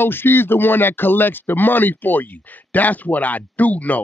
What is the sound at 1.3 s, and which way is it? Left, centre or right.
Speech, left.